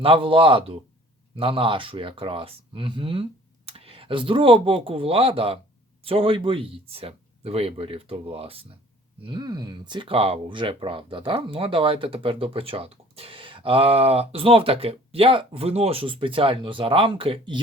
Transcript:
На владу, на нашу якраз. Угу. З другого боку, влада цього й боїться виборів, то власне. Цікаво, вже правда, да? Ну, а давайте тепер до початку. Знов таки, я виношу спеціально за рамки.